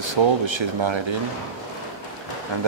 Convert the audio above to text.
Soul, which is Marilyn. And